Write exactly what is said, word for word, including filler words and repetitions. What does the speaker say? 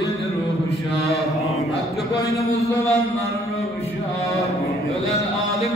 Ruhu şad, hakkı boynumuzda olanların ruhu şad, ölen alim.